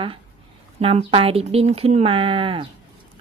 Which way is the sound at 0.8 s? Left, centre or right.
Right.